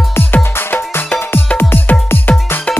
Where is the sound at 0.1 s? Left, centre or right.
Left.